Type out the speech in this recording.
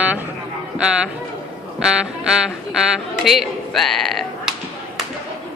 Hit 5.